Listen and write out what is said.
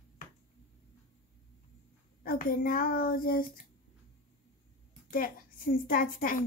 Okay, now I'll just, there, since that's the end.